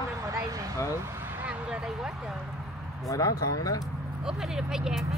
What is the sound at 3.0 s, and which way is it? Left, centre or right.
Speech, left.